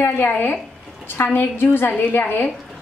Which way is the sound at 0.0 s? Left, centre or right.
Left.